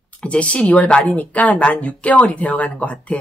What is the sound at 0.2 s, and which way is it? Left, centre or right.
Speech, left.